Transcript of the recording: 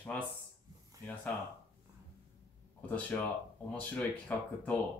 します。皆さん、今年は面白い企画と。